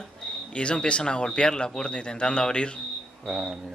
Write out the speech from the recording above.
Y ellos empiezan a golpear la puerta intentando abrir. Ah, mira.